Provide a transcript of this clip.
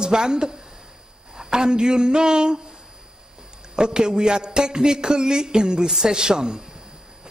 Husband, and you know, okay, we are technically in recession.